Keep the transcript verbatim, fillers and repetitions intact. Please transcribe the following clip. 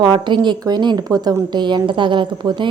Watering ఎక్కువైనా ఎండిపోతూ ఉంటాయి, ఎండ తగలకపోతే.